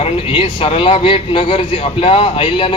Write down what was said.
कारण हे सरला बेट नगर जे आपल्या अहिल्यानगर.